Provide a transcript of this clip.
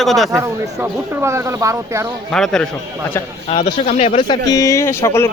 কত আছে? 1800-1900। ভুট্টোর বাজার গেল 12-13। 1200-1300। আচ্ছা দর্শক, আমরা এবারে আর কি সকল।